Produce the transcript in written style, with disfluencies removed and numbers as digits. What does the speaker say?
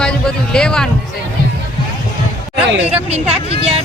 બાજુ બધું લેવાનું છે. રખડી રખડીને થાકી ગયા.